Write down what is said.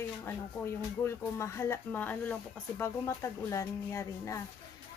Yung ano ko, yung goal ko, maano lang po kasi bago matag-ulan, yari na.